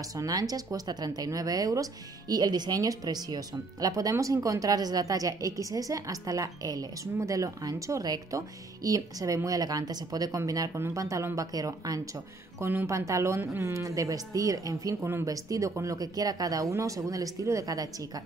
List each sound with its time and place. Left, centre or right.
0.1 s speech: right
7.2 s speech: right
10.7 s speech: right
12.5 s speech: right
13.8 s speech: right